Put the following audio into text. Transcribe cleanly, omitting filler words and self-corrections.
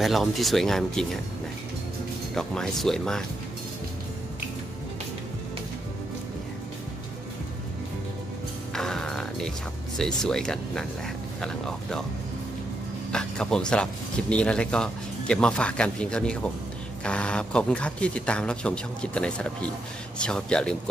วดล้อมที่สวยงามจริงฮะนะ ดอกไม้สวยมาก นี่ครับสวยๆกันนั่นแหละกำลังออกดอก อ่ะครับผมสำหรับคลิปนี้แล้วก็เก็บมาฝากกันเพียงเท่านี้ครับผมครับขอบคุณครับที่ติดตามรับชมช่องจิตในสารพีชอบอย่าลืมกด